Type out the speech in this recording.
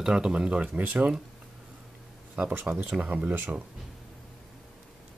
Τώρα το μενού των ρυθμίσεων. Θα προσπαθήσω να χαμηλώσω.